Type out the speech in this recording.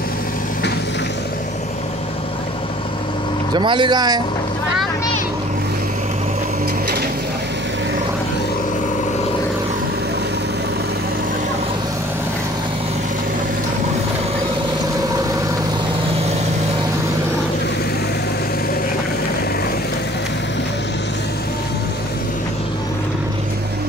जमाली कहाँ है? सामने।